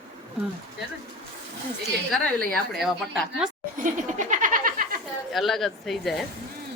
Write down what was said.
હા. છે ને? એક એક કરાવી લઈએ આપણે એવા પટ્ટા, અલગ જ થઈ જાય.